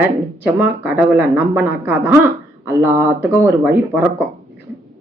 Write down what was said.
நிச்சயமாக கடவுளை நம்பினாக்கா தான் எல்லாத்துக்கும் ஒரு வழி பிறக்கும்.